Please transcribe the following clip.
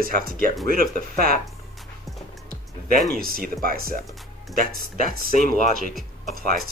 Have to get rid of the fat, then you see the bicep. That same logic applies.